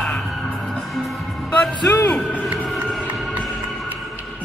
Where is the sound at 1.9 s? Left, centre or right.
Left.